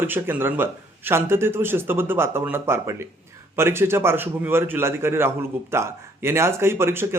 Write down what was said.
परीक्षा केंद्रांवर शांततेत व शिस्तबद्ध वातावरणात पार पडली. परीक्षेच्या पार्श्वभूमीवर जिल्हाधिकारी राहुल गुप्ता यांनी आज काही परीक्षा.